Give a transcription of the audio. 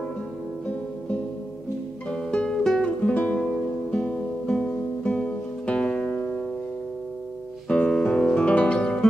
(no speech)